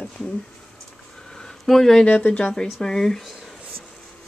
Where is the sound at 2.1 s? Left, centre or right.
Left.